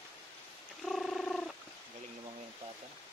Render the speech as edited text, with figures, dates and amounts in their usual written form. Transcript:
Galing lumangoy ang papa.